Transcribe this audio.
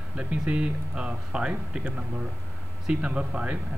Let me say 5, ticket number, seat number 5.